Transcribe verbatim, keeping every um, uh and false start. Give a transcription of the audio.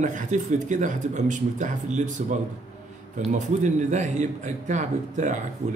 انك هتفرد كده هتبقى مش مرتاحة في اللبس برضه. فالمفروض ان ده يبقى الكعب بتاعك.